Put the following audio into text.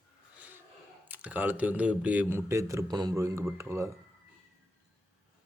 காலத்தை வந்து இப்படி முட்டையை திருப்பணும் ப்ரோ இன்குபேட்டரில்.